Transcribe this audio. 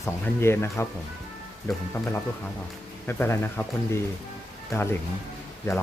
2,000 เยนนะครับผม เดี๋ยวผมต้องไปรับลูกค้าต่อ ไม่เป็นไรนะครับ คนดี ดาหลิงอย่า